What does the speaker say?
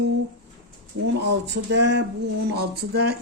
Bu 16'da, bu 16'da.